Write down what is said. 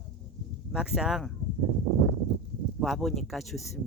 막상 와보니까 좋습니다.